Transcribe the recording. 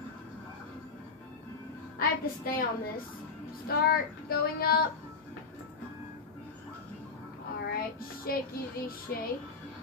I have to stay on this. Start going up. Alright, shaky shake.